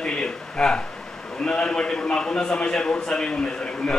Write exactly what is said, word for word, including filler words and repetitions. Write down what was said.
తెలియదు. ఉన్నదాన్ని బట్టి ఇప్పుడు మాకున్న సమస్య రోడ్స్ అవి ఉన్నాయి సార్. ఇప్పుడు.